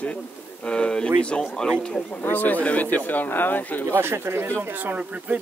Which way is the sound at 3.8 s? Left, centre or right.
Right.